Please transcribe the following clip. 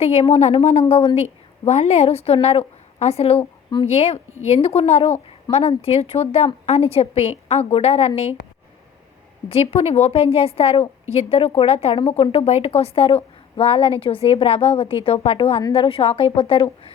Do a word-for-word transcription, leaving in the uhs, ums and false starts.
ఏమో అని అనుమానంగా ఉంది. వాళ్ళే అరుస్తున్నారు. అసలు ఏ ఎందుకున్నారో మనం చూద్దాం అని చెప్పి ఆ గుడారాన్ని జిప్పుని ఓపెన్ చేస్తారు. ఇద్దరు కూడా తడుముకుంటూ బయటకు వస్తారు. వాళ్ళని చూసి ప్రభావతితో పాటు అందరూ షాక్ అయిపోతారు.